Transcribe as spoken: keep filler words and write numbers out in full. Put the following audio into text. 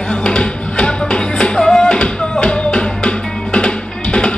It'll happen before you know.